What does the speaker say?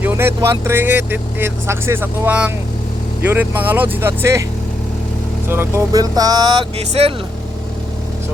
Unit 138 it success atuang unit mga lods Hitachi. So nagtubil ta diesel.